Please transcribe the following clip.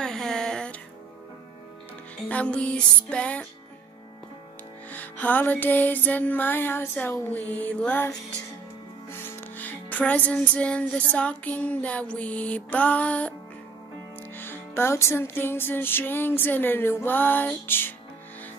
Head. And we spent holidays at my house that we left presents in the stocking that we bought, boats and things and strings and a new watch.